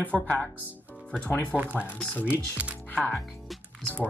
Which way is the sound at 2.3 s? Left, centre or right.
Right.